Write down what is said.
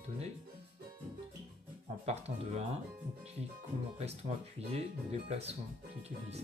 Données. En partant de 1, nous cliquons, restons appuyés, nous déplaçons, cliquez, glisser.